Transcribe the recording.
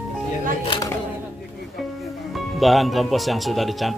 Bahan kompos yang sudah dicampur.